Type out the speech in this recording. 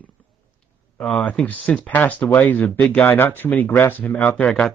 I think since passed away. He's a big guy. Not too many graphs of him out there. I got